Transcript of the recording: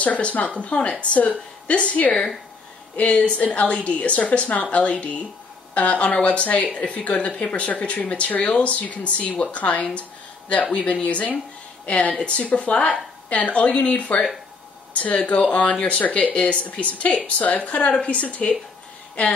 Surface mount component. So this here is an LED, a surface mount LED. On our website, if you go to the paper circuitry materials, you can see what kind that we've been using. And it's super flat, and all you need for it to go on your circuit is a piece of tape. So I've cut out a piece of tape, and